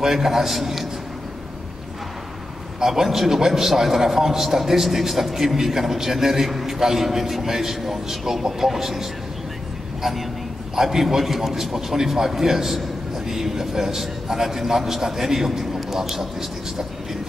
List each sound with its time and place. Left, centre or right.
0.0 s a man's voice: centre
2.8 s a man's voice: centre
10.8 s a man's voice: centre